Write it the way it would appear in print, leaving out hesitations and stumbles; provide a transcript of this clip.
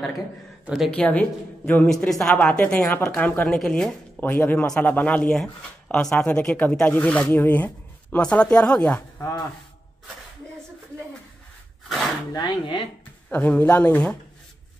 करके। तो देखिए अभी जो मिस्त्री साहब आते थे यहाँ पर काम करने के लिए, वही अभी मसाला बना लिए हैं। और साथ में देखिए कविता जी भी लगी हुई है। मसाला तैयार हो गया? हाँ, मिलाएंगे, अभी मिला नहीं है।